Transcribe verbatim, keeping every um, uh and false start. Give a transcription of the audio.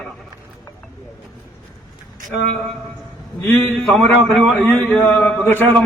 ഏഹ് ഈ സമര പരിപാ ഈ ഏഹ് പ്രതിഷേധ.